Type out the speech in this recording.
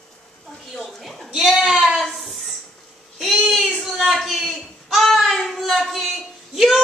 Lucky old him. Yes! He's lucky. I'm lucky. You.